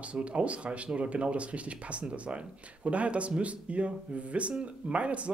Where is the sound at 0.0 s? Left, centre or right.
Right.